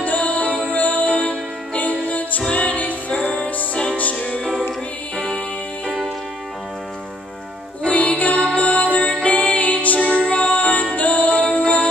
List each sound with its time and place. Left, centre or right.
0.0 s music: left
0.5 s music: right
0.7 s music: left
3.1 s music: left
4.4 s music: centre
5.1 s music: centre
5.9 s music: centre
7.8 s music: left